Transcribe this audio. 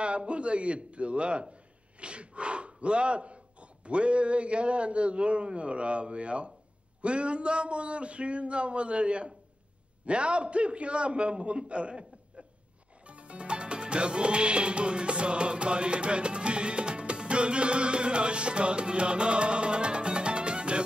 Bu da gitti lan. Lan bu eve gelen de durmuyor abi ya. Huyundan mıdır, suyundan mıdır ya? Ne yaptım ki lan ben bunlara? Ne bulduysa kaybetti gönül aşktan yana. Ne